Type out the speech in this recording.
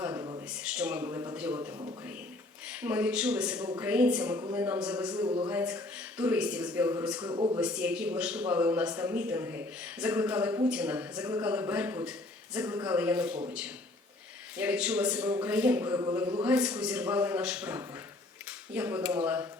Здогадувались, що ми були патріотами України. Ми відчули себе українцями, коли нам завезли у Луганськ туристів з Білгородської області, які влаштували у нас там мітинги, закликали Путіна, закликали Беркут, закликали Януковича. Я відчула себе українкою, коли в Луганську зірвали наш прапор. Я подумала,